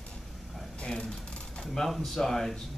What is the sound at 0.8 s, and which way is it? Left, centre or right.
Speech, left.